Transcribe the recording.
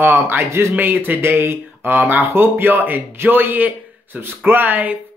I just made it today. I hope y'all enjoy it. Subscribe.